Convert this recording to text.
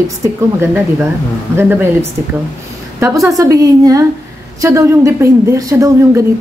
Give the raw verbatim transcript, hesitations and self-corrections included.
Lipstick ko maganda, di ba? Mm. Maganda ba yung lipstick ko? Tapos sasabihin niya, siya daw yung defender, siya daw yung ganito.